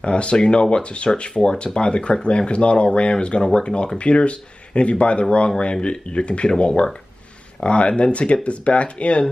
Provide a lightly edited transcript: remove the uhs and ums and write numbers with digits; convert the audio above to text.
So you know what to search for to buy the correct RAM, because not all RAM is going to work in all computers. And if you buy the wrong RAM, your computer won't work. And then to get this back in,